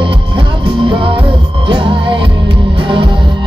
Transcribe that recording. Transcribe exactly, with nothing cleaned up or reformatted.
Happy birthday.